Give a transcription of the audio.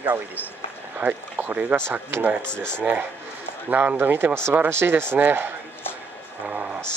が多いです。はい、これがさっきのやつですね。何度見ても素晴らしいですね。